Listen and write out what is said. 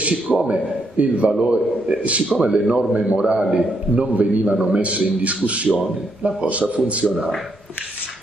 Siccome le norme morali non venivano messe in discussione, la cosa funzionava.